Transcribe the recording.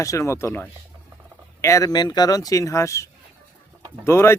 হাঁসের মতো নয়। এর মেন কারণ চীন হাঁস দৌড়াইতে।